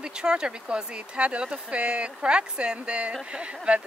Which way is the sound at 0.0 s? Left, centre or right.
Centre.